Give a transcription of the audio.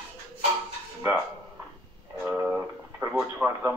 Da. Prvo ću vas